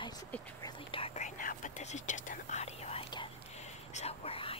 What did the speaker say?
Guys, it's really dark right now, but this is just an audio I get. So we're hiding.